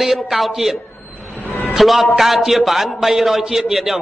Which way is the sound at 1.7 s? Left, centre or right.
Centre.